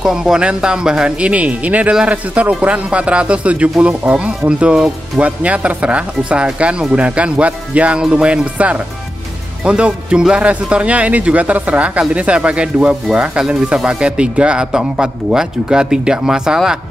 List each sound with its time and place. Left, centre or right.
0.0 s speech: centre